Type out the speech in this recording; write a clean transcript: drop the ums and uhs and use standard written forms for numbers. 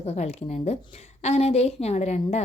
ഒക്കെ കളിക്കുന്നുണ്ട്. അങ്ങനെ അതേ ഞങ്ങളുടെ.